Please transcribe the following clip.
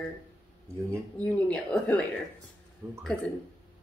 Union? Union yellow later. Okay. Because in